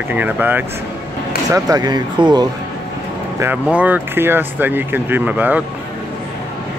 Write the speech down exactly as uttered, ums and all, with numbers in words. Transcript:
Checking in the bags. It's not that cool. They have more kiosks than you can dream about.